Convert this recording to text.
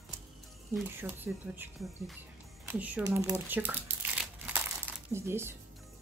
И еще цветочки вот эти. Еще наборчик. Здесь.